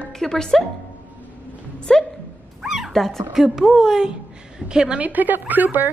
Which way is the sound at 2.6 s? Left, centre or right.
Centre.